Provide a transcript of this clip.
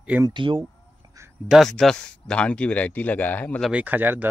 MTU 10-10 धान की variety लगाया है, मतलब 1010।